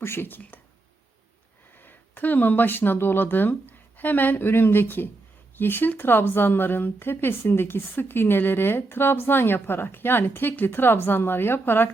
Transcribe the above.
Bu şekilde. Tığımın başına doladım. Hemen önümdeki yeşil trabzanların tepesindeki sık iğnelere trabzan yaparak, yani tekli trabzanlar yaparak.